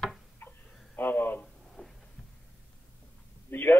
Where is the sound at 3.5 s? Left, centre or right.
Left.